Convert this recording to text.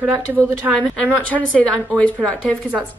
Productive all the time. And I'm not trying to say that I'm always productive, because that's